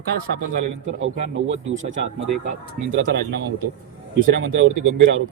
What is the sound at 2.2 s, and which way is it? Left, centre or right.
Speech, right.